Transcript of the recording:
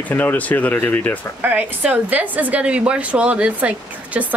You can notice here that are going to be different. Alright, so this is going to be more swollen. It's like just